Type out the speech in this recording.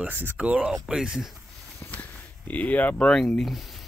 He's got all pieces. Yeah, I bring him.